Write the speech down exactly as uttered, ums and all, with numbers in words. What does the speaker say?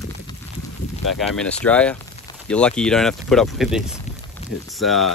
Back home in Australia, you're lucky you don't have to put up with this. It's uh,